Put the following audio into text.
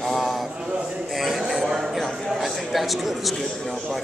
And you know, I think that's good. It's good, you know, but.